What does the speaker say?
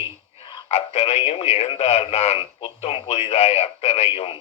அத்தனையும் இழந்தால் நான் புத்தம் புதிதாய் அத்தனையும்.